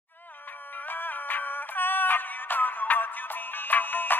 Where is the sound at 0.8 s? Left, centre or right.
Left.